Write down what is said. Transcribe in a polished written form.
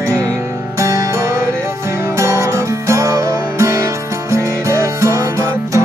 But if you wanna follow me, redefine my thoughts.